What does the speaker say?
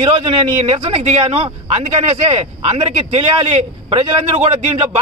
ఈరోజు నేను ఈ నిరసనకు దిగాను. అందుకనేసే అందరికీ తెలియాలి, ప్రజలందరూ కూడా దీంట్లో.